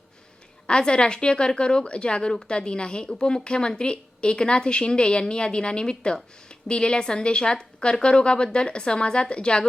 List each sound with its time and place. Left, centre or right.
0.7 s a woman's voice: left